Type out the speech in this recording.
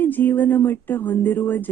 ಜೀವನಮಟ್ಟ ಹೊಂದಿರುವ.